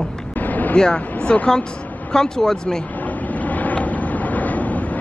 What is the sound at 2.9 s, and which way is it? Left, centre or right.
Boat, left.